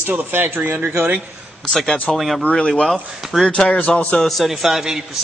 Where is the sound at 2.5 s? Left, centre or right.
Left.